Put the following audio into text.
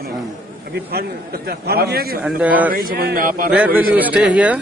And where will you stay here?